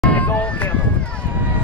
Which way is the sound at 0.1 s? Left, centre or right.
Left.